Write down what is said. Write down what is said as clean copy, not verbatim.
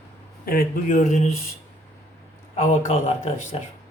Evet, bu gördüğünüz avokado arkadaşlar.